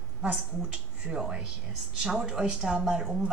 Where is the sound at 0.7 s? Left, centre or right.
Centre.